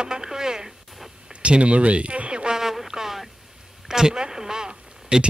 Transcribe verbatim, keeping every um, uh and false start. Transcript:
My career. Teena Marie. Patient while I was gone. God bless them all. Hey,